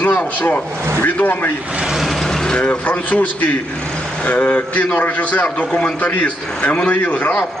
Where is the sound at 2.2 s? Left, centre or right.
Centre.